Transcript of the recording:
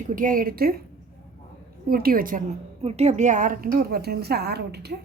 குட்டியாக எடுத்து உருட்டி வச்சிடணும். உருட்டி அப்படியே ஆறட்டுன்னு ஒரு 10 நிமிஷம் ஆற விட்டுட்டு.